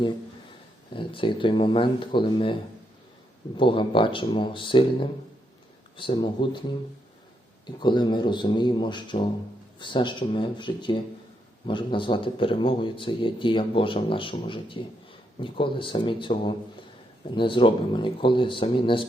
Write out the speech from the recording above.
Це є той момент, коли ми Бога бачимо сильним, всемогутнім, і коли ми розуміємо, що все, що ми в житті можемо назвати перемогою, це є дія Божа в нашому житті. Ніколи самі цього не зробимо, ніколи самі не